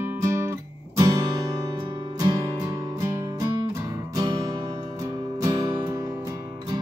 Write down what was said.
(no speech)